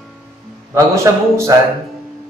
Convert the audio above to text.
Bago siya buhusan,